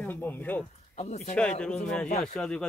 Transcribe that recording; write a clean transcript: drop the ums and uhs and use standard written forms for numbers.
Bom yok. Abla 2 aydır olmayan şey aşağıda yukarıda.